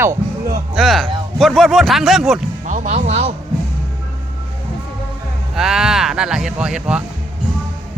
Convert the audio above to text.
เออ พุ้น พุ้น พุ้น ทางเทิงพุ้น เหมา เหมา เหมา นั่นล่ะ เห็ดเผาะ เห็ดเผาะ